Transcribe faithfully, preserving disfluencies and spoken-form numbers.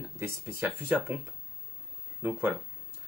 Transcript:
Des spéciales fusils à pompe. Donc voilà.